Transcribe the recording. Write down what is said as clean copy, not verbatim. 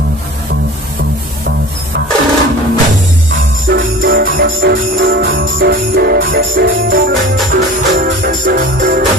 (no speech)